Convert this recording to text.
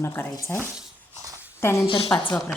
करायचा आहे. त्यानंतर पाचवा प्रश्न.